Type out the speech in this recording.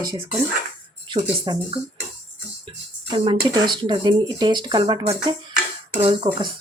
చేసేసుకొని చూపిస్తాను మీకు. మంచి టేస్ట్ ఉంటుంది. దీన్ని టేస్ట్కి అలవాటు పడితే రోజుకు ఒక.